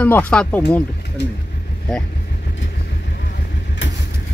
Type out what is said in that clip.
Mostrado para o mundo. É.